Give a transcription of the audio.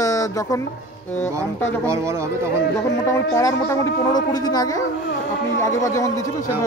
যখন আমটা যখন বড় বড় হবে তখন, যখন মোটামুটি পড়ার মোটামুটি 15-20 দিন আগে আপনি আগেরবার যেমন দিয়েছিলেন সেভাবে।